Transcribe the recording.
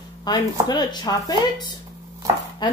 I'm gonna chop it and